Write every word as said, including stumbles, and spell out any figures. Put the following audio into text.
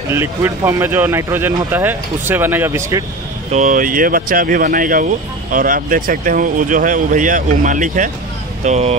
Liquid form में जो nitrogen होता है उससे बनेगा बिस्किट। तो ये बच्चा अभी बनाएगा वो, और आप देख सकते हो वो जो है वो भैया वो मालिक है। तो।